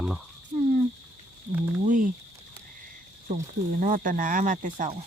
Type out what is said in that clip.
เนาะ อุ้ย ส่งคือเนอตะนามาแต่เสา